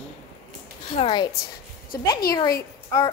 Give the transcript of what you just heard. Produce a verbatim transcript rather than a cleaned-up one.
All right. So Bendy are, are.